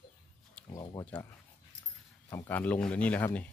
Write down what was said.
เราก็จะทำการลงเดี๋ยวนี้แหละครับนี่